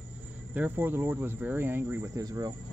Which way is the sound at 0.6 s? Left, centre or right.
Centre.